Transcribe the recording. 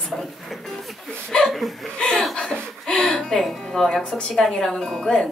네, 그래서 약속 시간이라는 곡은.